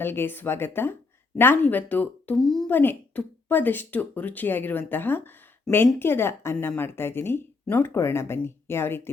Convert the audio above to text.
ಚಾನಲ್ಗೆ ಸ್ವಾಗತ. ನಾನಿವತ್ತು ತುಂಬಾ ತುಪ್ಪದಷ್ಟು ರುಚಿಯಾಗಿರುವಂತಹ ಮೆಂತ್ಯದ ಅನ್ನ ಮಾಡ್ತಾಯಿದ್ದೀನಿ. ನೋಡ್ಕೊಳ್ಳೋಣ ಬನ್ನಿ ಯಾವ ರೀತಿ.